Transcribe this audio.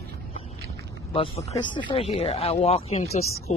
But for Christopher here, I walk him to school.